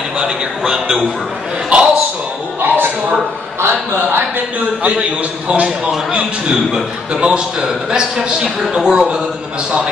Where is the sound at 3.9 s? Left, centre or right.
Right.